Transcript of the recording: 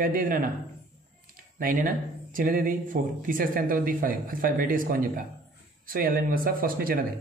పెద్ద ఏది నాన్న? 9 అయినా, చిన్నది ఏది? 4. తీసేస్తే ఎంత అవుద్ది? 5. అది 5 బయట వేసుకో అని చెప్పా. So L inverse of ఫస్ట్ని చిన్నదే.